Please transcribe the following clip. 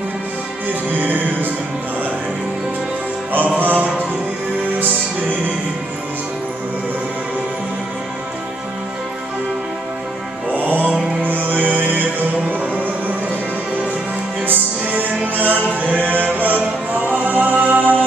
It is the night of our dear Savior's birth. Long lay the world in sin and error.